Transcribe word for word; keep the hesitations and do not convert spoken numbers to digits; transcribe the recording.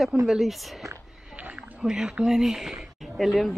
Up on the leaves. We have plenty. Alien.